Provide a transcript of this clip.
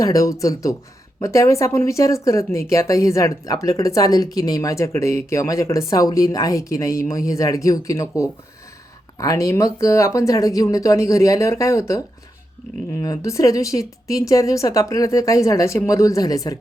झाडं उचलतो. मग त्यावेळेस आपण विचारच करत नाही की आता हे झाड आपल्याकडे चालेल की नाही माझ्याकडे, किंवा माझ्याकडे सावली आहे की नाही, मग हे झाड घेऊ की नको. आणि मग आपण झाडं घेऊन येतो आणि घरी आल्यावर काय होतं, दुसऱ्या दिवशी 3-4 दिवसात आपल्याला ते काही झाडं असे मलूल झाल्यासारखे.